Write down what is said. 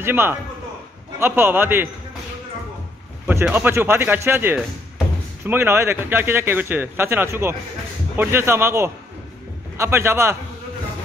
지마. 어퍼 바디. 그렇지. 어퍼 치고 바디 같이 해야지. 주먹이 나와야 돼. 짧게 짧게. 그렇지. 자세 낮추고 포지션 싸움하고 앞발 잡아.